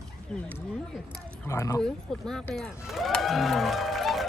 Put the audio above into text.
อืม อร่อยเนาะ อุ้ยสุดมากเลยอ่ะ